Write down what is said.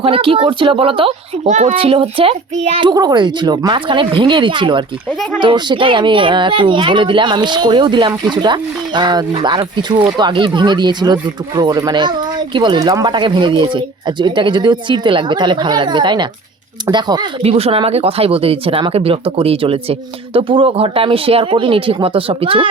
ওখানে কি করছিল বলো তো? ও করছিল হচ্ছে টুকরো করে দিচ্ছিল, মাঝখানে ভেঙে দিচ্ছিল আর কি। তো সেটাই আমি একটু বলে দিলাম, আমি করেও দিলাম কিছুটা, আর কিছু ও তো আগেই ভেঙে দিয়েছিল দু টুকরো করে, মানে কি বলে লম্বাটাকে ভেঙে দিয়েছে। আর এটাকে যদিও চিরতে লাগবে তাহলে ভালো লাগবে, তাই না? দেখো বিভূষণ আমাকে কথাই বলতে দিচ্ছে না, আমাকে বিরক্ত করেই চলেছে। তো পুরো ঘরটা আমি শেয়ার করিনি ঠিক মতো সব কিছু।